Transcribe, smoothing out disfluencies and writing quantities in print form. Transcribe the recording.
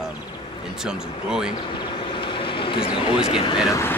in terms of growing, because they'll always get better.